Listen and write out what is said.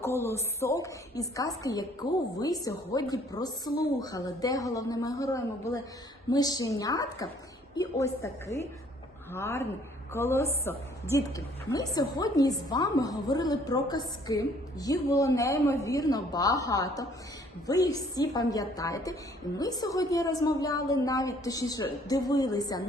Колосок із казки, яку ви сьогодні прослухали, де головними героями були мишенятка і ось такий гарний колосок. Дітки, ми сьогодні з вами говорили про казки, їх було неймовірно багато. Ви їх всі пам'ятаєте. І ми сьогодні розмовляли навіть, точніше, дивилися.